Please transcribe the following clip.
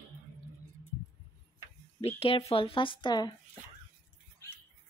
Be careful, faster.